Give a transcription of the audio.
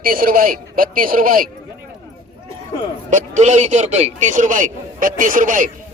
30 रुपये, 32 रुपये. तुला विचारतोय. 30 रुपये, 32 रुपये.